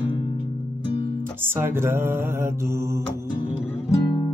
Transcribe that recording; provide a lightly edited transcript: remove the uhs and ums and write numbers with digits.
Sagrado.